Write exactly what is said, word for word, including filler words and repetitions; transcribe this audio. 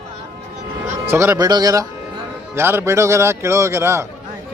ಸೊಗರ ಬೇಡೋಗ್ಯಾರ? ಯಾರು ಬೇಡೋಗ್ಯಾರ, ಕೇಳೋಗ್ಯಾರ?